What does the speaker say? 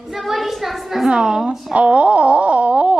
Zawozisz nas na No. O.